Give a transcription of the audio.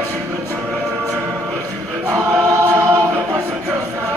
All the boys and girls now.